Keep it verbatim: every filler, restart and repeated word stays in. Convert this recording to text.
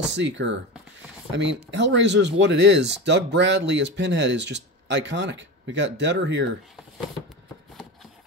Seeker. I mean, Hellraiser's what it is. Doug Bradley as Pinhead is just iconic. We got Deader here.